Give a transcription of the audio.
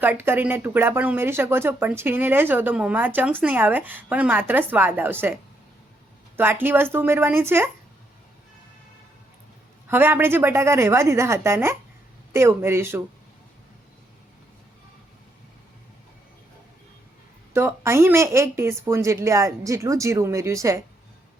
Cut કરીને ટુકડા પણ ઉમેરી શકો છો, પણ છીણીને લેશો તો મોંમાં ચંક્સ નહીં આવે, પણ માત્ર સ્વાદ આવશે. તો આટલી વસ્તુ ઉમેરવાની છે. હવે આપણે જે બટાકા રહેવા દીધા હતા ને તે ઉમેરીશું. તો અહીં મેં 1 ટીસ્પૂન જેટલું જીરું ઉમેર્યું છે.